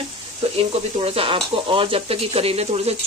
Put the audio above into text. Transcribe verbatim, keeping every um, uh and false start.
तो इनको भी थोड़ा सा आपको, और जब तक ये करेले थोड़े से।